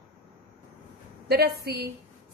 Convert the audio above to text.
Let us see.